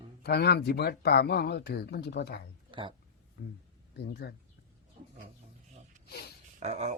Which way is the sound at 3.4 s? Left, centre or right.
Left.